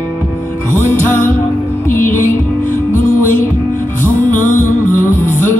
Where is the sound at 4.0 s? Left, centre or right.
Left.